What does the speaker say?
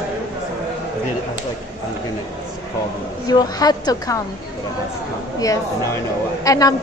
I did. I was like, I'm gonna call them. You had to come. But I had to come. Yes. And now I know why. And I'm